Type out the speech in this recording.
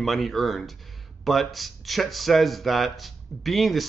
Money earned. But Chet says that being the